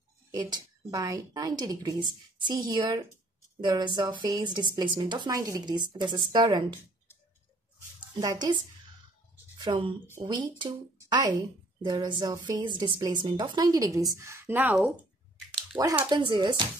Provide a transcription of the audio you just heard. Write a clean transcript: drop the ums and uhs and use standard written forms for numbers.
it by 90 degrees. See here, there is a phase displacement of 90 degrees. This is current. That is, from V to I, there is a phase displacement of 90 degrees. Now, what happens is,